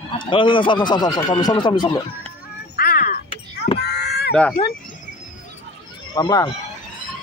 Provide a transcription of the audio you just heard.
Oh, stop, stop, stop, stop, stop, stop, stop, stop, stop. Dah. Pelan-pelan.